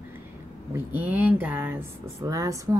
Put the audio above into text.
We in, guys. This last one.